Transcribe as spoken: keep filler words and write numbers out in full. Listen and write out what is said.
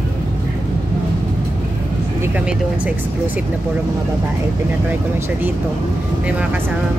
Hindi kami doon sa exclusive na puro mga babae. Tinatry ko lang siya dito. May mga kasama.